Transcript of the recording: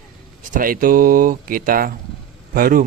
Setelah itu kita baru